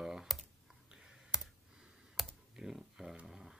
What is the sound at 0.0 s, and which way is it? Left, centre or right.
Computer keyboard, centre.